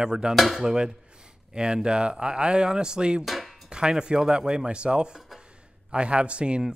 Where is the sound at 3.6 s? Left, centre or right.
Centre.